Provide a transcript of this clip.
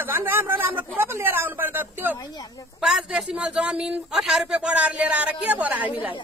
झन् राम्रो राम्रो कुरो पो लिएर आउनु पर्ने त। त्यो 5 डेसिमल जमिन 18 रुपियाँ बढाएर लिएर आएर के भयो हामीलाई?